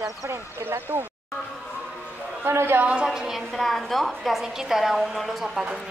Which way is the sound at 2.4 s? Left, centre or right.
Right.